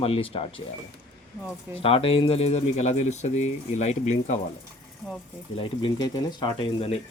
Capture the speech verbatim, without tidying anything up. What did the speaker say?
మళ్ళీ స్టార్ట్ చేయాలి. Okay. Start అయ్యిందో లేదో మీకు ఎలా తెలుస్తుంది? ఈ లైట్ బ్లింక్ అవ్వాలి. ఓకే. ఈ లైట్ బ్లింక్ అయితేనే స్టార్ట్ అయ్యిందని.